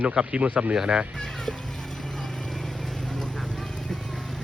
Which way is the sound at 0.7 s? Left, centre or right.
Right.